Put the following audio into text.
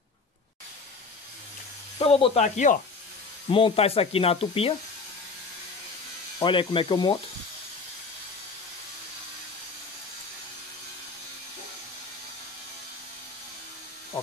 Então eu vou botar aqui, ó. Montar isso aqui na tupia. Olha aí como é que eu monto.